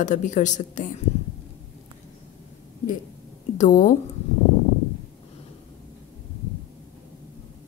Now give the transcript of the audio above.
ज़्यादा भी कर सकते हैं। ये 2।